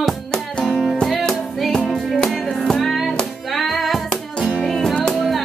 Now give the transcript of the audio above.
That I've ever seen. She had a style, telling me no.